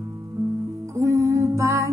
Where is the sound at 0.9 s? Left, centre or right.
Right.